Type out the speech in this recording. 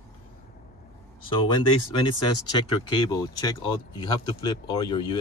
So when it says check your cable, check all, you have to flip all your